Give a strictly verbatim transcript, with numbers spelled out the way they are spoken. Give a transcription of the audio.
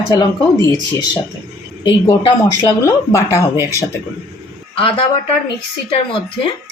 কাঁচা লঙ্কাও দিয়েছি এর সাথে। এই গোটা মশলাগুলো বাটা হবে একসাথে করে। আদা বাটার মিক্সিটার মধ্যে।